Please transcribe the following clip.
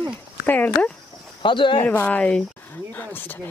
त हेर्दा। हजुर। मेरो भाइ।